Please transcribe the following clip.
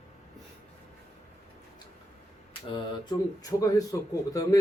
좀 초과했었고, 그 다음에.